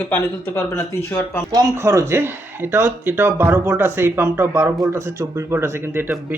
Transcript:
পানি তুলতে পারবে না। 300 ওয়াট পাম্প কম খরচে। এটাও 12 ভোল্ট আছে, এই পাম্পটাও 12 ভোল্ট আছে, 24 ভোল্ট আছে, কিন্তু এটা।